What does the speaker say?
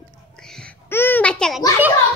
Baca lagi deh.